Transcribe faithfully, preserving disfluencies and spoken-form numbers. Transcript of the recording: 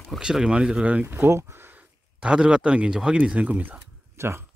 확실하게 많이 들어가 있고 다 들어갔다는 게 이제 확인이 되는 겁니다. 자.